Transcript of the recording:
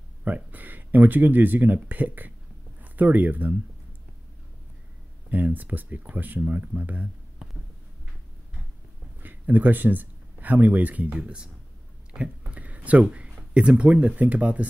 Right. And what you're going to do is you're going to pick 30 of them. And it's supposed to be a question mark, my bad. And the question is, how many ways can you do this? Okay. So it's important to think about this.